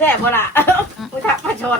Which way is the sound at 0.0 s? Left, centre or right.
Centre.